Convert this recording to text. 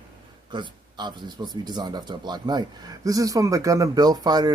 Because obviously it's supposed to be designed after a Black Knight. This is from the Gundam Build Fighter.